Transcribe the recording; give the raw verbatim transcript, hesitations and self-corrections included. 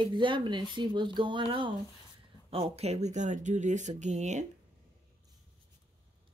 Examine and see what's going on. Okay, we're gonna do this again.